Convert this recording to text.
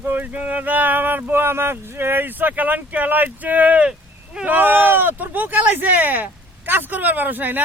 দাদা, আমার বউ আমার ইচ্ছা কেলান কেলাইছে। ও, তোর বউ কেলাইছে, কাজ করবার পারস নাই না?